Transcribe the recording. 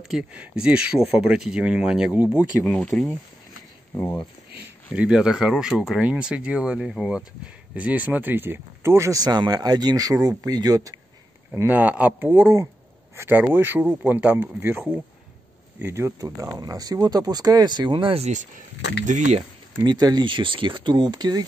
Здесь шов, обратите внимание, глубокий, внутренний. Вот. Ребята хорошие, украинцы делали. Вот. Здесь, смотрите, то же самое. Один шуруп идет на опору, второй шуруп, он там вверху, идет туда у нас. И вот опускается, и у нас здесь две металлических трубки.